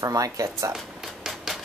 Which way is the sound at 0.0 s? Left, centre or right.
Right.